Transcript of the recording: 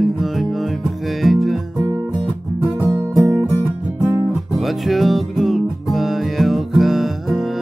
Nooit, nooit vergeten. Wat je ook doet, waar je ook gaat.